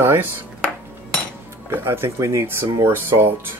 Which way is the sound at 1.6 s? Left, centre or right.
Right.